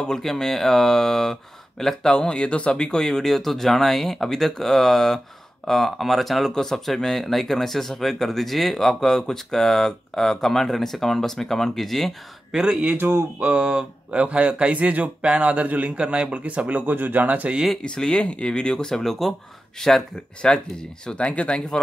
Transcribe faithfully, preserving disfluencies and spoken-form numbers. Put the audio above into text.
बोल के मैं आ, मैं लगता हूँ। ये तो सभी को ये वीडियो तो जाना ही। अभी तक आ, आ, हमारा चैनल को सब्सक्राइब में नहीं करने से सब्सक्राइब कर दीजिए। आपका कुछ कमेंट रहने से कमेंट बॉक्स में कमेंट कीजिए। फिर ये जो आ, कैसे जो पैन आधार जो लिंक करना है बोल के सभी लोग को जो जाना चाहिए, इसलिए ये वीडियो को सभी लोग को शेयर कर शेयर कीजिए। So thank you thank you for.